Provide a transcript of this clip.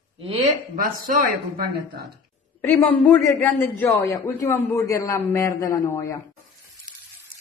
E vassoio con pan grattato. Primo hamburger grande gioia, ultimo hamburger la merda e la noia.